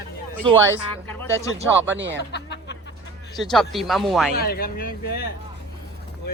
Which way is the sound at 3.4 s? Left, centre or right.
Centre.